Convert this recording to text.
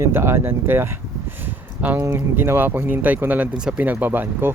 Yung daanan, kaya ang ginawa ko, hinintay ko na lang dun sa pinagbabaan ko.